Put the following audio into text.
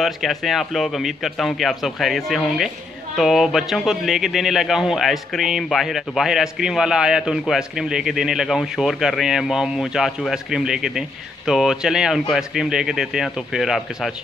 कैसे हैं आप लोग? उम्मीद करता हूं कि आप सब खैरियत से होंगे। तो बच्चों को लेके देने लगा हूं आइसक्रीम बाहर। तो बाहर आइसक्रीम वाला आया तो उनको आइसक्रीम लेके देने लगा हूं। शोर कर रहे हैं, मामू चाचू आइसक्रीम लेके दें। तो चलें उनको आइसक्रीम लेके देते हैं, तो फिर आपके साथ।